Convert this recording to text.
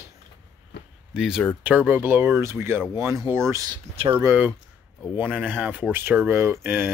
These are turbo blowers. We got a 1 horse turbo, a 1.5 horse turbo, and